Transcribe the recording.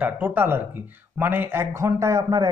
Total আর কি, মানে এক ঘন্টায় আপনার।